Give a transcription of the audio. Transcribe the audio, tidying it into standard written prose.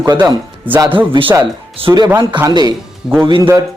Kadam, Jadhav Vishal, Suryabhan Khande, Govind.